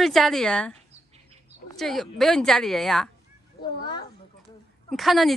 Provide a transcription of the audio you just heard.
是家里人，这有没有你家里人呀？有啊。你看到你。